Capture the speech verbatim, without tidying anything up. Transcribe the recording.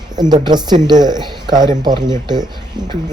എന്താ ഡ്രസ്സിന്റെ കാര്യം പറഞ്ഞിട്ട്.